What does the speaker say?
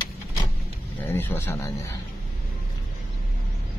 Ya, ini suasananya.